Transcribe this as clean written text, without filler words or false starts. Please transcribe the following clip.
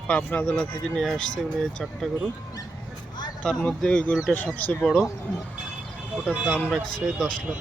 পাবনা জেলা থেকে নিয়ে আসছে উনি এই চারটা গরু। তার মধ্যে ওই গরুটা সবচেয়ে বড়, ওটার দাম রাখছে 10 লক্ষ।